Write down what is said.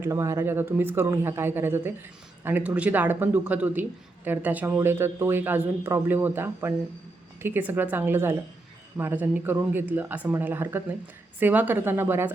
म्हटलं महाराज आता तुम्हीच करून घ्या काय करायचं ते. आणि थोडीशी दाढ पण दुखत होती, तर त्याच्यामुळे तर तो एक अजून प्रॉब्लेम होता. पण ठीक आहे, सगळं चांगलं झालं, महाराजांनी करून घेतलं असं म्हणायला हरकत नाही. सेवा करताना बऱ्याच.